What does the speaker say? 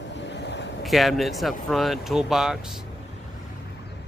Cabinets up front, toolbox.